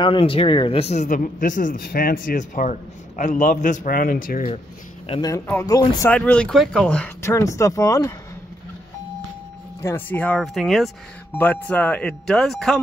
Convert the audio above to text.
Brown interior. This is the fanciest part. I love this brown interior. And then I'll go inside really quick. I'll turn stuff on, kind of see how everything is. But it does come